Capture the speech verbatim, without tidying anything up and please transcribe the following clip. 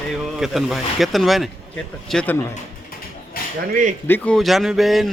કેતનભાઈ, કેતનભાઈ ને ચેતનભાઈ, જાનવી, દીકુ, જાનવીબેન.